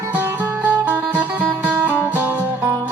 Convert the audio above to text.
(no speech)